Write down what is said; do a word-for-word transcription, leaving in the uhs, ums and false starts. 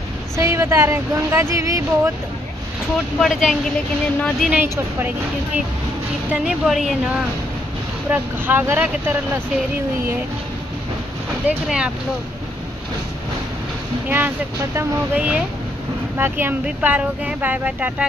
सही बता रहे हैं, गंगा जी भी बहुत छोट पड़ जाएंगी, लेकिन ये नदी नहीं छोट पड़ेगी, क्योंकि इतनी बड़ी है ना, पूरा घाघरा की तरह लसेरी हुई है। देख रहे हैं आप लोग, यहाँ से ख़त्म हो गई है। बाकी हम भी पार हो गए हैं। Bye bye, Tata.